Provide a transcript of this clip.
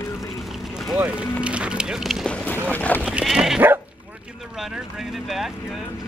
Good boy. Yep. Good boy. Working the runner, bringing it back. Good.